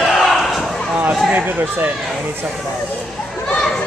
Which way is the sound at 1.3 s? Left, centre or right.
Right.